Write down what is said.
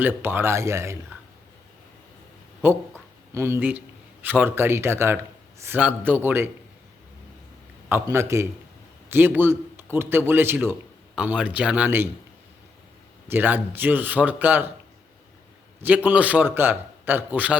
পারা যায় না। হোক মন্দির সরকারি টাকার শ্রাদ্ধ করে আপনাকে কে করতে বলেছিল আমার জানা নেই। যে রাজ্য সরকার, যে কোনো সরকার তার কোষা।